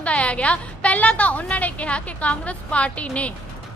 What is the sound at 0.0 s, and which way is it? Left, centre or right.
A woman's voice, left.